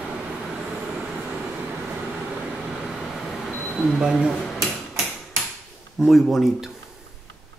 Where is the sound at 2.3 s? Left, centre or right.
Centre.